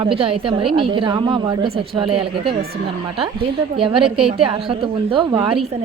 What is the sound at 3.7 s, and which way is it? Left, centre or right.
A woman's voice, right.